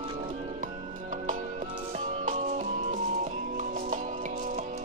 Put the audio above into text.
(no speech)